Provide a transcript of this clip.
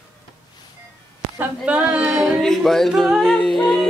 Have fun. Bye, Lily.